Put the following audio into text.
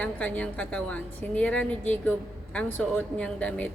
Ang kanyang katawan. Sinira ni Jacob ang suot niyang damit.